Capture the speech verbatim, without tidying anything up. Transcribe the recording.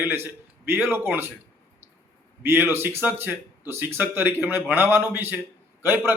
લે છે. બીએલઓ કોણ છે? બીએલઓ શિક્ષક છે, તો શિક્ષક તરીકે એમણે ભણાવવાનું બી છે. કઈ પ્રકાર